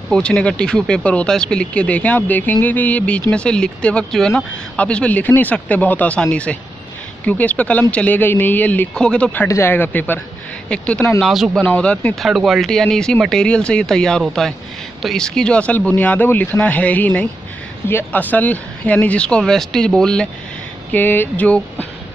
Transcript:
पोंछने का tissue paper होता है, इस पर लिख के देखें, आप देखेंगे कि ये बीच में से लिखते वक्त जो है ना, आप इस पर लिख नहीं सकते बहुत आसानी से, क्योंकि इस पर कलम चलेगा ही नहीं। ये लिखोगे तो फट जाएगा पेपर। एक तो इतना नाजुक बना होता है, इतनी थर्ड क्वालिटी, यानी इसी मटेरियल से ही तैयार होता है। तो इसकी जो असल बुनियाद है वो लिखना है ही नहीं। ये असल यानी जिसको वेस्टेज बोल लें कि जो।